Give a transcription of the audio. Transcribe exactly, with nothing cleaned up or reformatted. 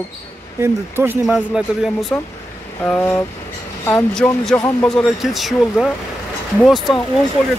Endi точный manzilni aytadigan bo'lsam, Andijon Jahon bozoriga ketish yo'lida mostdan o'ng qo'lga.